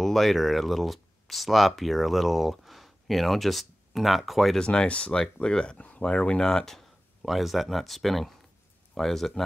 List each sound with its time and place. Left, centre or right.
0.0 s speech: centre
4.6 s speech: centre
5.2 s speech: centre